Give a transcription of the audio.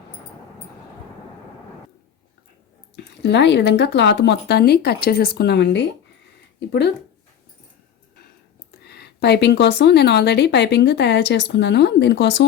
ఇలా ఈ విధంగా క్లాత్ మొత్తాన్ని కట్ చేసేసుకున్నామండి. ఇప్పుడు పైపింగ్ కోసం నేను ఆల్రెడీ పైపింగ్ తయారు చేసుకున్నాను. దీనికోసం